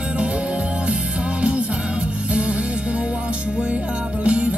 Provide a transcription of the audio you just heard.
Oh, sometimes and the rain's gonna wash away, I believe.